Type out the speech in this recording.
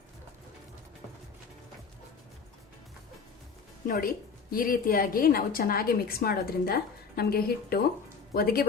ನೋಡಿ, ಈ ರೀತಿಯಾಗಿ ನಾವು ಚೆನ್ನಾಗಿ ಮಿಕ್ಸ್ ಮಾಡೋದ್ರಿಂದ ನಮಗೆ ಹಿಟ್ಟು ಒದಗಿ.